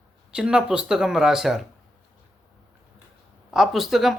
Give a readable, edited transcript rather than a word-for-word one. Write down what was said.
చిన్న పుస్తకం రాశారు. ఆ పుస్తకం.